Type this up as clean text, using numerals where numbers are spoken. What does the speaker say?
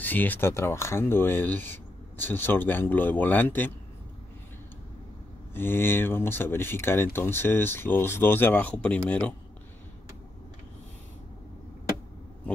Sí está trabajando el sensor de ángulo de volante. Vamos a verificar entonces los dos de abajo primero.